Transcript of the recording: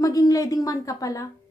Maging leading man ka pala.